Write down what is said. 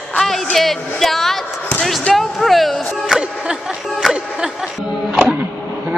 I did not. There's no proof.